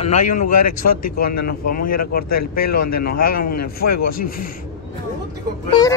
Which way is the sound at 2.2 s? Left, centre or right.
Left.